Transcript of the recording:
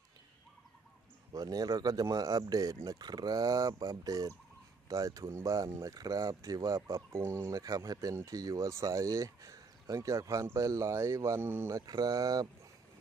วันนี้เราก็จะมาอัปเดตนะครับ อัปเดต ใต้ถุนบ้านนะครับ ที่ว่าปรับปรุงนะครับให้เป็นที่อยู่อาศัย หลังจากผ่านไปหลายวันนะครับ